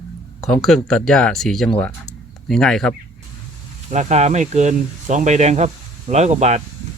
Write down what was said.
ของเครื่องตัดหญ้า4จังหวะ ง่ายๆครับ ราคาไม่เกิน 2 ใบแดงครับ100กว่าบาท